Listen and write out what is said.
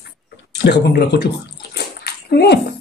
দেখো বন্ধুরা কচু।